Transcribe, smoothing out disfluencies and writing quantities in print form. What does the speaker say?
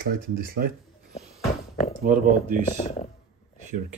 Light and this light. What about this here?